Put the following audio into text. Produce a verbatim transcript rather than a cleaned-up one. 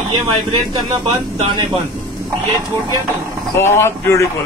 ये वाइब्रेट करना बंद, दाने बंद, ये छूट गया तो। बहुत ब्यूटीफुल।